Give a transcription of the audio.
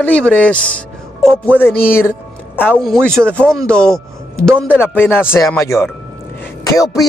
Libres o pueden ir a un juicio de fondo donde la pena sea mayor. ¿Qué opinan?